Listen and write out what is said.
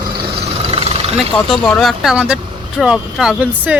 মানে কত বড় একটা আমাদের ট্রাভেলসে।